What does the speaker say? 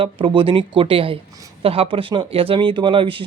प्रबोधिनी कोठे आहे? तर हा प्रश्न याचा मी तुम्हाला विशेष.